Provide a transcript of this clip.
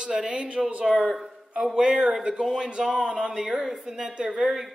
That angels are aware of the goings on on the earth and that they're very